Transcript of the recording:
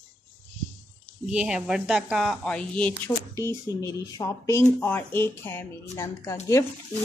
ये है वर्दा का और ये छोटी सी मेरी शॉपिंग और एक है मेरी नंद का गिफ्ट।